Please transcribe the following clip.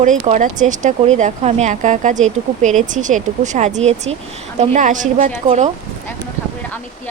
করেই করার চেষ্টা করি। দেখো আমি একা একা যেটুকু পেরেছি সেটুকু সাজিয়েছি, তোমরা আশীর্বাদ করো। এখনো ঠাকুরের আমিত্তি।